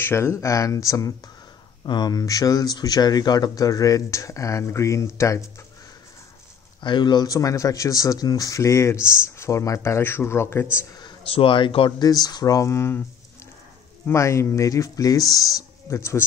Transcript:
Shell and some shells which I regard of the red and green type. I will also manufacture certain flares for my parachute rockets. So I got this from my native place, that's West.